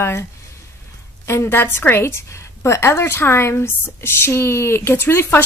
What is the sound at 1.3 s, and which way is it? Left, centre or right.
A woman's voice, left.